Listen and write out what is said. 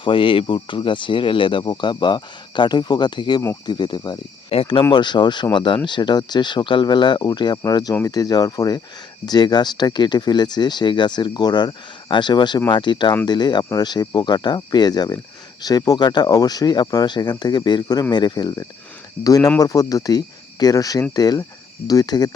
উপায়ে এই ভুট্টোর গাছের লেদা পোকা বা কাঠুই পোকা থেকে মুক্তি পেতে পারি। এক নম্বর সহজ সমাধান, সেটা হচ্ছে সকালবেলা উঠে আপনারা জমিতে যাওয়ার পরে যে গাছটা কেটে ফেলেছে সেই গাছের গোড়ার আশেপাশে মাটি টান দিলে আপনারা সেই পোকাটা পেয়ে যাবেন। সেই পোকাটা অবশ্যই আপনারা সেখান থেকে বের করে মেরে ফেলবেন। 2 নম্বর পদ্ধতি, কেরোসিন তেল 2 থেকে